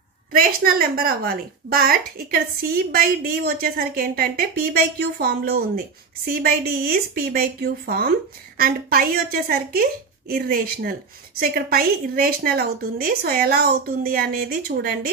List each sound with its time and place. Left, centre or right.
0.3 s a woman's voice: right